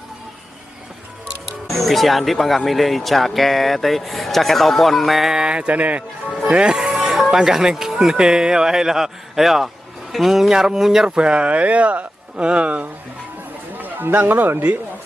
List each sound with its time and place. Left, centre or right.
1.7 s speech: centre
5.4 s speech: centre
6.5 s speech: centre
13.7 s a man's voice: right